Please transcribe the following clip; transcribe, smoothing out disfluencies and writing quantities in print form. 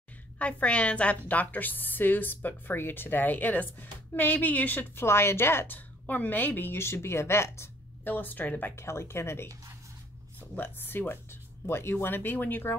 Hi friends, I have Dr. Seuss book for you today. It is Maybe You Should Fly a Jet, or Maybe You Should Be a Vet, illustrated by Kelly Kennedy. So let's see what you want to be when you grow